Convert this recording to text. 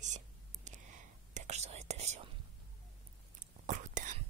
Так что это все круто.